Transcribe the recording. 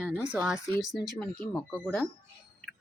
So ఆ seeds నుంచి మనకి మొక్క కూడా.